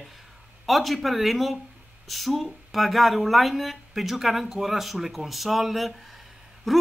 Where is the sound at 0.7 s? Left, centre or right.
Centre.